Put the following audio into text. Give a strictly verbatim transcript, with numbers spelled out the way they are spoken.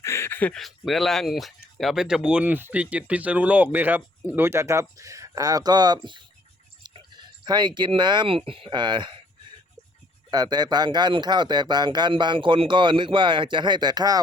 เหนือล่างแถวเพชรบูรณ์พิจิตรพิษณุโลกนี่ครับรู้จักครับอ่าก็ ให้กินน้ำอ่า อ่าแตกต่างกันข้าวแตกต่างกันบางคนก็นึกว่าจะให้แต่ข้าว